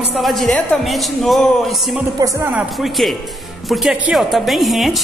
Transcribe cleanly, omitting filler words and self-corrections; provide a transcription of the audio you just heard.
Instalar diretamente em cima do porcelanato. Por quê? Porque aqui, ó, tá bem rente.